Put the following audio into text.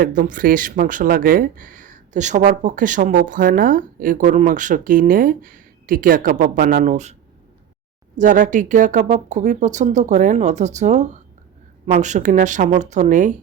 একদম ফ্রেশ মাংস লাগে। তো সবার পক্ষে সম্ভব হয় না এই গরুর মাংস কিনে টিকিয়া কাবাব বানানোর। যারা টিকিয়া কাবাব খুবই পছন্দ করেন অথচ মাংস কেনার সামর্থ্য নেই,